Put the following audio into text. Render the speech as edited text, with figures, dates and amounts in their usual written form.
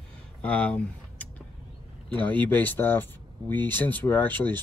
You know, eBay stuff. Since we're actually